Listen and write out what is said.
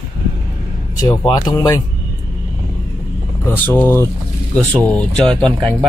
Chìa khóa thông minh. Cửa sổ trời toàn cảnh.